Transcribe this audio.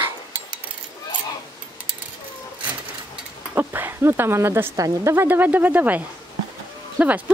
Оп, ну там она достанет. Давай, давай, давай, давай. Давай,